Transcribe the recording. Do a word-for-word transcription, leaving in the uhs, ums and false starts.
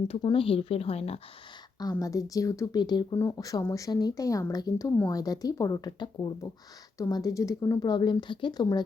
কিন্তু কোনো হেরফের হয় না। আমাদের যেহেতু পেটের কোনো সমস্যা নেই, তাই আমরা কিন্তু ময়দাতেই পরোটাটা করব। তোমাদের যদি কোনো প্রবলেম থাকে তোমরা।